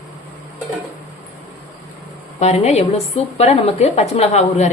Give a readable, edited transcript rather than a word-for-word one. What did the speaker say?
பாருங்க எவ்வளவு சூப்பரா நமக்கு பச்சை மிளகாய் ஊறுகாய்.